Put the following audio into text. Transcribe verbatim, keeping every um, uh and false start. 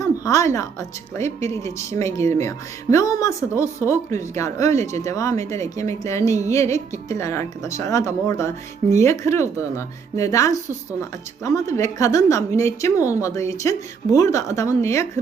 Hala açıklayıp bir iletişime girmiyor. Ve o masada o soğuk rüzgar öylece devam ederek yemeklerini yiyerek gittiler arkadaşlar. Adam orada niye kırıldığını, neden sustuğunu açıklamadı ve kadın da müneccim olmadığı için burada adamın neye